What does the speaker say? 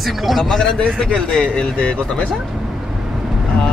¿Está más grande este que el de Costa Mesa?